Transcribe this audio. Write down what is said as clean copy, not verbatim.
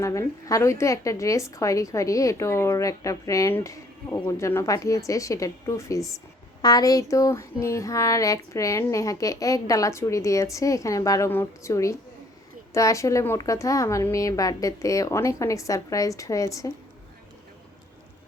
জানাবেন। আর ওই তো একটা ড্রেস খয়েরি খয়েরি, এটা ওর একটা ফ্রেন্ড ওর জন্য পাঠিয়েছে, সেটা 2 পিস। আর এই তো নেহার এক ফ্রেন্ড নেহাকে এক ডালা চুড়ি দিয়েছে, এখানে 12 মুঠ চুড়ি। তো আসলে মোট কথা আমার মেয়ে বার্থডেতে অনেক অনেক সারপ্রাইজড হয়েছে।